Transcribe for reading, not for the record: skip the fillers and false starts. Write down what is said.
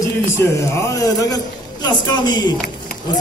Dzieli się, ale klaskami.